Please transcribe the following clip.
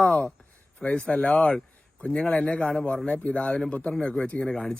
Praise the Lord. കുഞ്ഞുങ്ങൾ എന്നെ കാണുമ്പോൾ ഉടനെ പിതാവിനും പുത്രനും ഒക്കെ വെച്ച് ഇങ്ങനെ കാണിച്ചു.